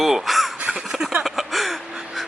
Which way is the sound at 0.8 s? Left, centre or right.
Centre.